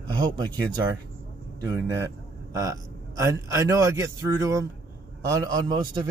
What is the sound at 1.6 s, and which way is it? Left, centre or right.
A man's voice, centre.